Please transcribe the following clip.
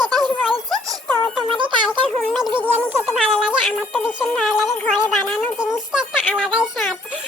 সেটাই বলছে। তো তোমাদের কার কার হোমমেড বিরিয়ানি খেতে ভালো লাগে? আমার তো ভীষণ ভালো লাগে, ঘরে বানানো জিনিসটা একটা আলাদাই স্বাদ।